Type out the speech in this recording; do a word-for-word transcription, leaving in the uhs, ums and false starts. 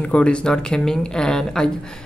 Code is not coming, and I.